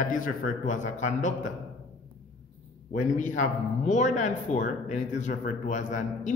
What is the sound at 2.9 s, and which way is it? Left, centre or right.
Speech, left.